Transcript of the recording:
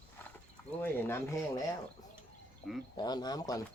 โอ้ย น้ำแห้งแล้ว ไปเอาน้ำก่อน